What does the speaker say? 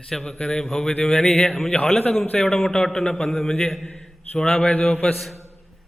अशा प्रकारे भव्य दिव्य आणि हे म्हणजे हॉलच आहे तुमचा एवढा मोठा वाटतो ना, 15 म्हणजे 16 बाय जवळपास.